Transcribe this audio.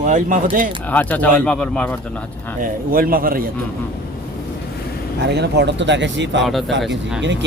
Oil মাপতে। আচ্ছা, oil মাপার জন্য, আচ্ছা, হ্যাঁ। হ্যাঁ, অয়েল মাপার ইয়ে। হুম হুম। আর এখানে পাউডার তো দেখাইছি। Powder দেখাইছি, হ্যাঁ। এখানে।